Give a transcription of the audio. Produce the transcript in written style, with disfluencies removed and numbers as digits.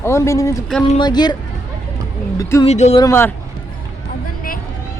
Oğlum, benim YouTube kanalıma gir. Bütün videolarım var. Adın ne?